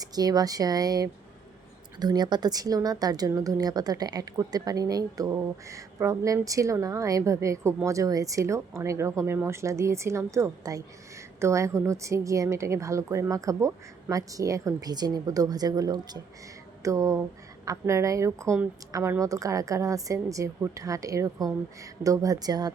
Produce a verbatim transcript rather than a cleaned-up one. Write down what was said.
আজকে বাসায় ধনিয়া পাতা ছিল না, তার জন্য ধনিয়া পাতাটা অ্যাড করতে পারি নাই, তো প্রবলেম ছিল না, এভাবে খুব মজা হয়েছিল। অনেক রকমের মশলা দিয়েছিলাম তো তাই। তো এখন হচ্ছে গিয়ে আমি এটাকে ভালো করে মাখাবো, মাখিয়ে এখন ভেজে নেব দোভাজাগুলোকে। তো আপনারা এরকম আমার মতো কারা কারা আছেন যে হুটহাট এরকম দোভাজা।